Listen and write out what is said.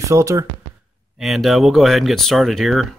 Filter, and we'll go ahead and get started here.